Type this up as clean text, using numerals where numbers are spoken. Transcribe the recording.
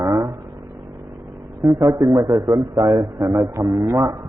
เขาจึงไม่เคยสนใจในธรรมะ